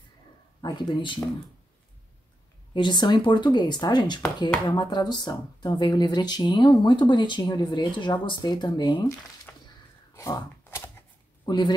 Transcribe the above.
Ai, que bonitinho. Edição em português, tá, gente? Porque é uma tradução. Então, veio o livretinho, muito bonitinho o livreto, já gostei também. Ó, o livretinho.